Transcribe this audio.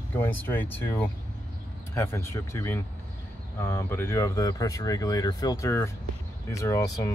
Going straight to half-inch drip tubing, but I do have the pressure regulator filter. These are awesome.